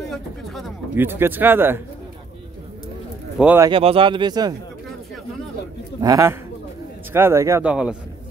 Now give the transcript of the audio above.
YouTube'ga chiqadimi? YouTube'ga chiqadi. Bo'ldi aka, bozorni bersin. Ha. Chiqadi aka, xudo xolasa.